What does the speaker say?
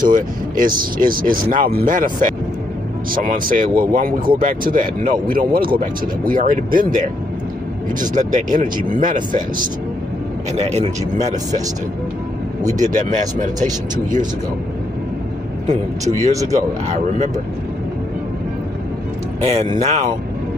To it is now manifest. Someone said, well, why don't we go back to that? No, we don't want to go back to that. We already been there. You just let that energy manifest. And that energy manifested. We did that mass meditation 2 years ago. 2 years ago, I remember. And now